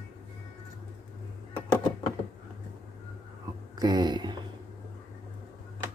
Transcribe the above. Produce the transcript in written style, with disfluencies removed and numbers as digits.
Oke.